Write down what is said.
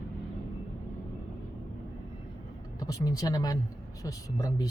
Tapos minsan naman, so, sobrang busy.